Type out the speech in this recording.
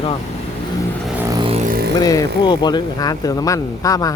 น้อง มื้อนี้ผู้บริหารเติมน้ำมันพามา